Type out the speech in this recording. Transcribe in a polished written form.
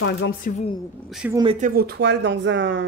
Par exemple, si vous mettez vos toiles dans un